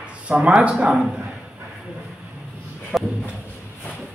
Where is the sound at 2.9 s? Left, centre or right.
Centre.